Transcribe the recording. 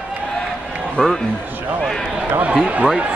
Burton, deep right.